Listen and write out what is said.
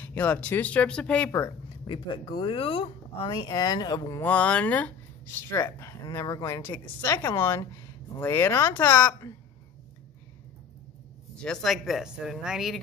You'll have two strips of paper. We put glue on the end of one strip, and then we're going to take the second one, lay it on top, just like this, at a 90